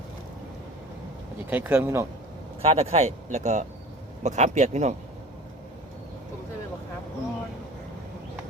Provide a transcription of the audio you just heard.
สิไข่เครื่องพี่น้องข่าตะไคร้แล้วก็ มะขามเปียกพี่น้อง ผมใส่ใบมะขามอ่อน